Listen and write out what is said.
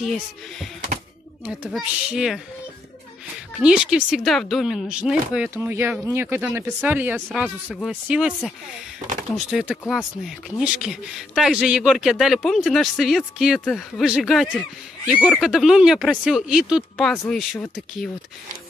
Есть. Это вообще... Книжки всегда в доме нужны, поэтому мне когда написали, я сразу согласилась, потому что это классные книжки. Также Егорке отдали, помните наш советский это выжигатель? Егорка давно меня просил, и тут пазлы еще вот такие вот.